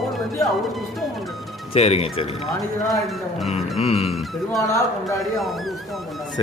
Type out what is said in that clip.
அவர் வந்து அவருக்கு உற்சவம் பண்றது. சரிங்க சரிங்க. மானிடனா இருந்தவன் ம் ம் பெருமாளாக கொண்டாடி அவன் வந்து உற்சவம் கொண்டாடி.